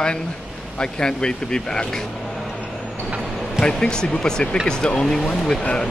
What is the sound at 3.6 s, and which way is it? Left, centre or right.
Speech, centre.